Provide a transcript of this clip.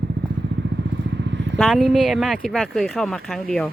ร้านนี้แม่เอมม่าคิดว่าเคยเข้ามาครั้งเดียว